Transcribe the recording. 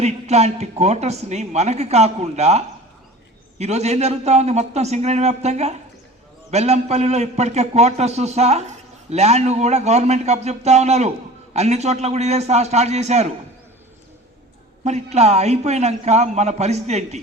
ఇట్లాంటి క్వార్టర్స్ని మనకు కాకుండా ఈరోజు ఏం జరుగుతూ ఉంది మొత్తం సింగరేణి వ్యాప్తంగా? బెల్లంపల్లిలో ఇప్పటికే క్వార్టర్స్ సహా ల్యాండ్ కూడా గవర్నమెంట్కి అప్పచెప్తా ఉన్నారు. అన్ని చోట్ల కూడా ఇదే స్టార్ట్ చేశారు. మరి ఇట్లా అయిపోయినాక మన పరిస్థితి ఏంటి?